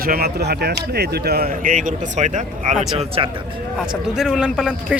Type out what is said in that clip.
মাত্র হাটে আসলে এই দুইটা, এই গরুটা 6 দাঁত আর ওইটা 4 দাঁত। আচ্ছা, দুধের উলান পালান তো বেশ।